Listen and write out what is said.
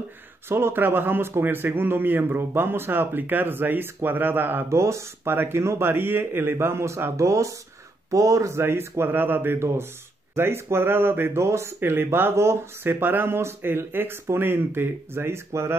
Solo trabajamos con el segundo miembro. Vamos a aplicar raíz cuadrada a 2. Para que no varíe, elevamos a 2 por raíz cuadrada de 2. Raíz cuadrada de 2 elevado, separamos el exponente. Raíz cuadrada.